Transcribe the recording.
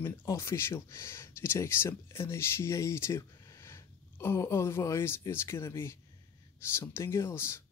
Official to take some initiative, or otherwise it's gonna be something else.